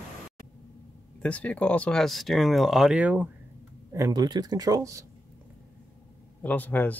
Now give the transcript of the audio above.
This vehicle also has steering wheel audio and Bluetooth controls. It also has